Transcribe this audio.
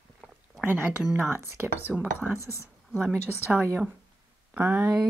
And I do not skip Zumba classes. Let me just tell you. I